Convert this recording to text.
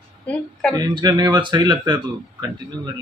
कर। चेंज करने के बाद सही लगता है तो कंटिन्यू कर।